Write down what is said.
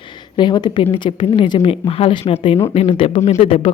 రేవతి పిన్ని చెప్పింది నిజమే. మహాలక్ష్మి అత్తయ్యను నేను దెబ్బ మీద దెబ్బ.